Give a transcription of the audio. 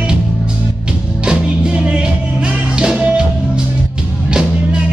I begin to hate myself.